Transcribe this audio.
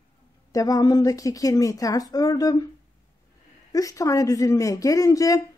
Devamındaki iki ilmeği ters ördüm. 3 tane düz ilmeğe gelince